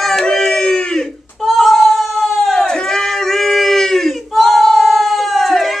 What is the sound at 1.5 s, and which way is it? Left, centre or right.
Cat, centre.